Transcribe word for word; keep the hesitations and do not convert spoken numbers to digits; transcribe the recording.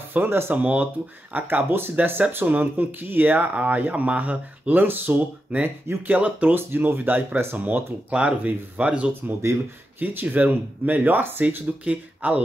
Fã dessa moto acabou se decepcionando com o que a, a Yamaha lançou, né? E o que ela trouxe de novidade para essa moto. Claro, veio vários outros modelos que tiveram melhor aceite do que a